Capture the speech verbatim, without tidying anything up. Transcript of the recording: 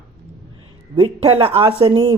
Vitthal आसनी.